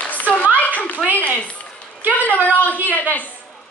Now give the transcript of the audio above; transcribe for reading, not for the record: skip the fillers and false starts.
So my complaint is, given that we're all here at this